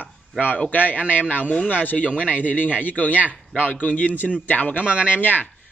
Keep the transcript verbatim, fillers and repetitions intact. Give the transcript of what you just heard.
Rồi ok, anh em nào muốn uh, sử dụng cái này thì liên hệ với Cường nha. Rồi Cường Zin xin chào và cảm ơn anh em nha.